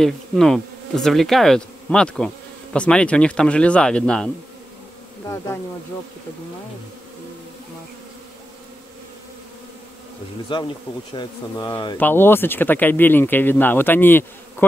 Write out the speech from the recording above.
Ну, завлекают матку. Посмотрите, у них там железа видна. Да, они вот жопки поднимают и машут. Железа у них получается на... Полосочка такая беленькая видна. Вот они